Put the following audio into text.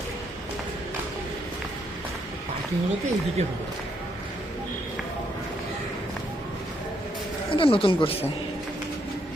Parking হলো তো এইদিকে হলো। এটা নতুন করছে।